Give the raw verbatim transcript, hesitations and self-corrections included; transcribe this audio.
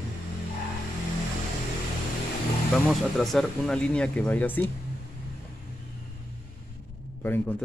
Vamos a trazar una línea que va a ir así para encontrar.